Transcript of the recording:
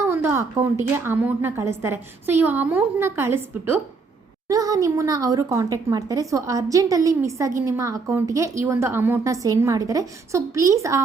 ಒಂದು ಅಕೌಂಟಿಗೆ ಅಮೌಂಟ್ನ ಕಳಿಸ್ತಾರೆ. ಸೊ ಈ ಅಮೌಂಟ್ನ ಕಳಿಸ್ಬಿಟ್ಟು ಪುನಃ ನಿಮ್ಮನ್ನು ಅವರು ಕಾಂಟ್ಯಾಕ್ಟ್ ಮಾಡ್ತಾರೆ. ಸೊ ಅರ್ಜೆಂಟಲ್ಲಿ ಮಿಸ್ ಆಗಿ ನಿಮ್ಮ ಅಕೌಂಟ್ಗೆ ಈ ಒಂದು ಅಮೌಂಟ್ನ ಸೆಂಡ್ ಮಾಡಿದ್ದಾರೆ, ಸೊ ಪ್ಲೀಸ್ ಆ